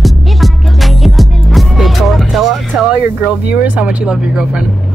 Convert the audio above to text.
Okay, tell all your girl viewers how much you love your girlfriend.